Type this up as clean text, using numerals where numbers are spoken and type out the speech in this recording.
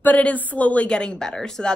But it is slowly getting better, so